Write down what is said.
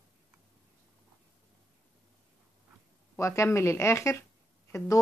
وأكمل الآخر الدور.